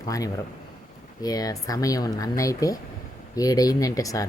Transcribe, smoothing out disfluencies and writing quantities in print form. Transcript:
పోనివ్వరు. సమయం నన్నైతే 7 అయిందంటే చాలు.